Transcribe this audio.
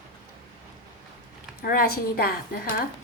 ราชินีดาบนะคะ